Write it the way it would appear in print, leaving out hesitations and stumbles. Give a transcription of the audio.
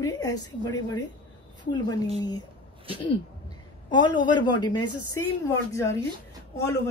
पूरे ऐसे बड़े बड़े फूल बनी हुई है। All over body में ऐसे सेम वर्क जा रही है ऑल ओवर।